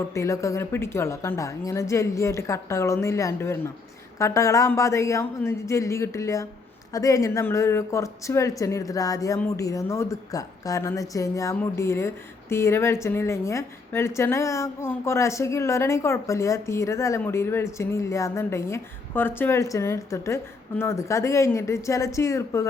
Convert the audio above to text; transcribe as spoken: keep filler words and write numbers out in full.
തൊട്ടിയിലൊക്കെ ഇങ്ങനെ പിടിക്കുമല്ലോ. കണ്ട, ഇങ്ങനെ ജെല്ലിയായിട്ട് കട്ടകളൊന്നും ഇല്ലാണ്ട് വരണം. കട്ടകളാകുമ്പോൾ അധികം ഒന്നും ജെല്ലി കിട്ടില്ല. അത് കഴിഞ്ഞിട്ട് നമ്മൾ കുറച്ച് വെളിച്ചെണ്ണ എടുത്തിട്ട് ആദ്യം ആ മുടിയിലൊന്ന് ഒതുക്കുക. കാരണം എന്ന് വെച്ച് കഴിഞ്ഞാൽ ആ മുടിയിൽ തീരെ വെളിച്ചെണ്ണ ഇല്ലെങ്കിൽ, വെളിച്ചെണ്ണ കുറേശ്ശൊക്കെ ഉള്ളവരാണെങ്കിൽ കുഴപ്പമില്ല, തീരെ തലമുടിയിൽ വെളിച്ചെണ്ണ ഇല്ല എന്നുണ്ടെങ്കിൽ കുറച്ച് വെളിച്ചെണ്ണ എടുത്തിട്ട് ഒന്ന് ഒതുക്കുക. അത് കഴിഞ്ഞിട്ട് ചില ചീർപ്പുകൾ.